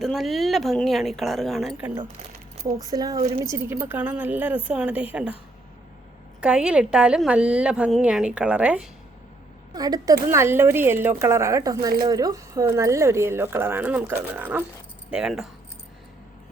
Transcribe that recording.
ഇത് നല്ല ഭംഗിയാണ് ഈ കളർ കാണാൻ. കണ്ടോ, ബോക്സിൽ ഒരുമിച്ചിരിക്കുമ്പോൾ കാണാൻ നല്ല രസമാണ്. ദേ കണ്ടോ, കയ്യിലിട്ടാലും നല്ല ഭംഗിയാണ് ഈ കളറേ. അടുത്തത് നല്ലൊരു യെല്ലോ കളറാണ് കേട്ടോ. നല്ലൊരു യെല്ലോ കളറാണ്. നമുക്കതൊന്ന് കാണാം. ദേ കണ്ടോ.